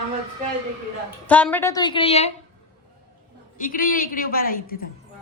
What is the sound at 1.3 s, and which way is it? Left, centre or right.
A woman's voice, centre.